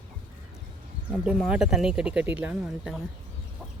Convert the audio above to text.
அப்படியே மாட்டை தண்ணி கட்டிடலான்னு வந்துட்டேங்க.